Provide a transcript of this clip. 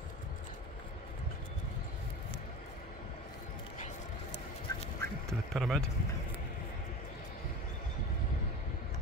To the pyramid.